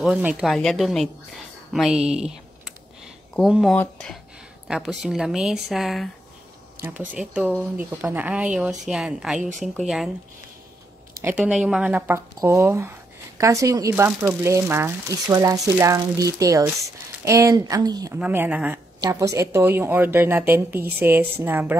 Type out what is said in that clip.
May tuwalya doon, may kumot. Tapos yung lamesa. Tapos ito, hindi ko pa naayos. Yan, ayusin ko yan. Ito na yung mga napak ko. Kaso yung ibang problema is wala silang details. And, mamaya na nga. Tapos ito yung order na 10 pieces na